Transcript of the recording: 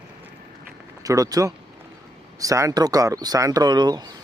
చూడొచ్చు. Santro car, శాంట్రోలు.